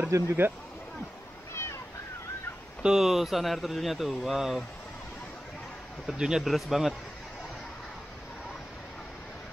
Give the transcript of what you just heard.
Terjun juga. Tuh sana air terjunnya tuh, wow. Air terjunnya deras banget.